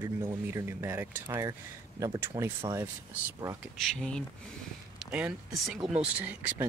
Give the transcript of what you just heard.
Millimeter pneumatic tire, number 25 sprocket chain, and the single most expensive.